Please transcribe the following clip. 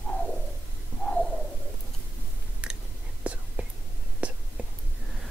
It's okay, it's okay.